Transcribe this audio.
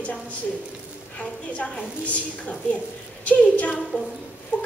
张还依稀可辨，这一张我们不。